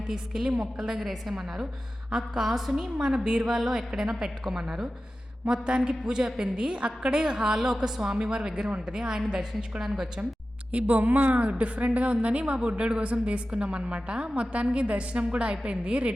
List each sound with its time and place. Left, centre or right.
0.1 s a woman's voice: centre
10.7 s a woman's voice: right
11.3 s a woman's voice: right